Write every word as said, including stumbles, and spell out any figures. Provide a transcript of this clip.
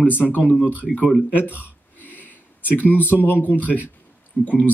Les cinq ans de notre école Être, c'est que nous nous sommes rencontrés, ou que nous